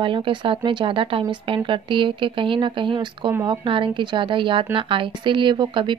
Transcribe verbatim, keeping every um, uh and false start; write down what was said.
वालों के साथ में ज़्यादा टाइम स्पेंड करती है कि कहीं ना कहीं उसको मॉक नारंग की ज़्यादा याद ना आए, इसीलिए वो कभी।